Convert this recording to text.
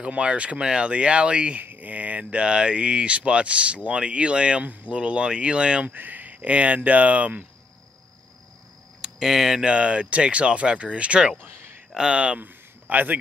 Myers coming out of the alley, and he spots Lonnie Elam, little Lonnie Elam, and takes off after his trail. I think